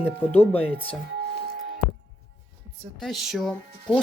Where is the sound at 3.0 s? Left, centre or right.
Centre.